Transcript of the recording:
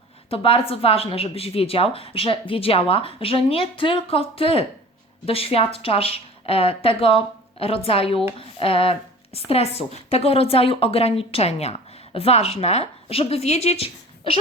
To bardzo ważne, żebyś wiedziała, że nie tylko ty doświadczasz tego rodzaju stresu, tego rodzaju ograniczenia. Ważne, żeby wiedzieć, że